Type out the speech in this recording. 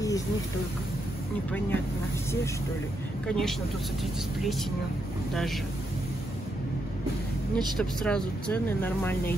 Из них только непонятно, все что ли. Конечно, тут, смотрите, с плесенью даже. Нет, чтоб сразу цены нормальные.